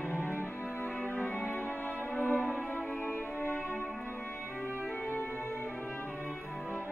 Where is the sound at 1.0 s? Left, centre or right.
Left.